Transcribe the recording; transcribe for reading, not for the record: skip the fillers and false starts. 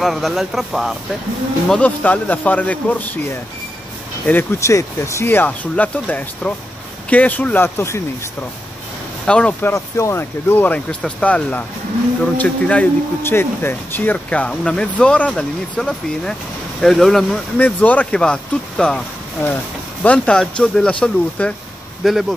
Dall'altra parte, in modo tale da fare le corsie e le cuccette sia sul lato destro che sul lato sinistro. È un'operazione che dura in questa stalla per un centinaio di cuccette circa una mezz'ora dall'inizio alla fine, ed è una mezz'ora che va tutta vantaggio della salute delle bovine.